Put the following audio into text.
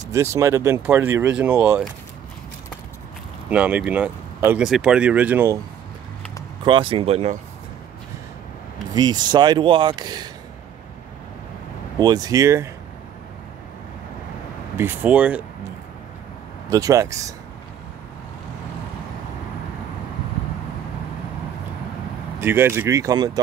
This might have been part of the original, no, maybe not. I was gonna say part of the original crossing, but no. The sidewalk was here before the tracks. Do you guys agree? Comment down.